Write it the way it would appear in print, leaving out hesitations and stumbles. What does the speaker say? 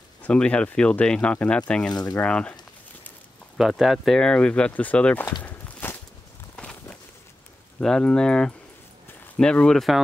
Somebody had a field day knocking that thing into the ground. Got that there. We've got this other, that in there. Never would have found.